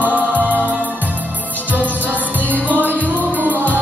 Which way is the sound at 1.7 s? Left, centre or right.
Right.